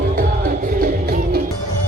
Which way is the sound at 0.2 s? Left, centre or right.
Right.